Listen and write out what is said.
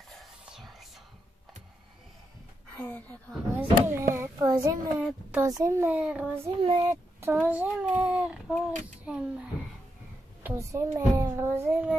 Hajde tako, vozi me, vozi me, vozi me, vozi me, vozi me, vozi me, vozi me, vozi me.